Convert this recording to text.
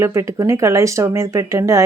పెట్టుకుని కళాయి స్టవ్ మీద పెట్టండి.